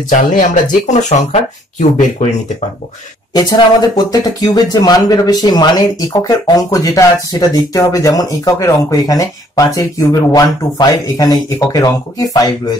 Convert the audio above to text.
জানলেই আমরা যে কোনো সংখ্যার কিউব বের করে নিতে পারবো। এছাড়া আমাদের প্রত্যেকটা কিউবের যে মান বেরোবে সেই মানের এককের অঙ্ক যেটা আছে সেটা দেখতে হবে। যেমন এককের অঙ্ক এখানে 5-এর কিউবের 1 2 5, এখানে এককের অঙ্ক কি 5 রয়েছে।